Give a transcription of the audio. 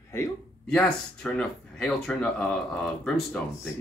Hail? Yes, hail turned to brimstone thing.